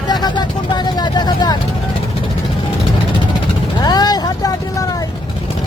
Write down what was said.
দেখা যাক কোনটা আগে যায়, দেখা যাক। এই হাড্ডাহাড্ডি লড়াই।